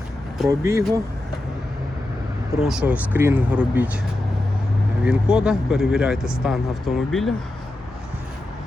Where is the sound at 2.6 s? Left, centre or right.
Centre.